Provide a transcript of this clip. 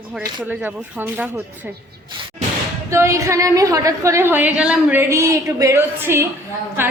ঘরে চলে যাব, সন্ধ্যা হচ্ছে। তো এখানে আমি হঠাৎ করে হয়ে গেলাম রেডি, একটু বেরোচ্ছি।